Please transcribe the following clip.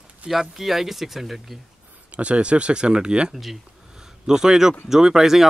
ये आपकी आएगी 600 की। अच्छा, ये सिर्फ 600 की है। जी। दोस्तों ये जो भी प्राइसिंग।